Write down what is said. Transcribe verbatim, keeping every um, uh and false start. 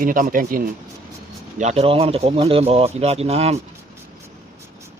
กินอยู่ตามแตงกิน อยากจะลองว่ามันจะขมเหมือนเดิมบ่กินรากินน้ำ